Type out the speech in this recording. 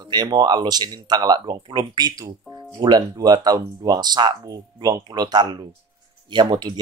Totemo allo Senin tanggal 27 bulan 2 taun 2023. Iamotu.